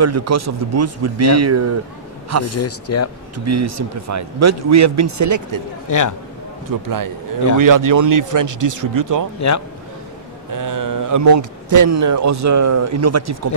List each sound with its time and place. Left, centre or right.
0.0 s a man's voice: right
2.5 s speech: left
3.3 s a man's voice: right
5.9 s a man's voice: left
6.7 s speech: right
9.4 s speech: left
10.5 s speech: right